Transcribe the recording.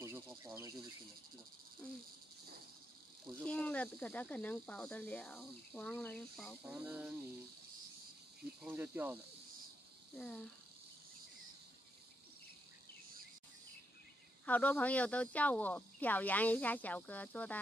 果子黄黄的就不行了，这个。嗯。果子青的可它可能保得了，黄了就保不了。黄的你一碰就掉了。是啊。好多朋友都叫我表扬一下小哥做的。